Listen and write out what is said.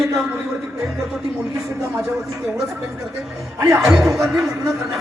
एका मुलीवरती प्रेम करतो, ती मुलगी सुद्धा माझ्यावरती तेवढंच प्रेम करते आणि आम्ही दोघांनी लग्न करण्याचा.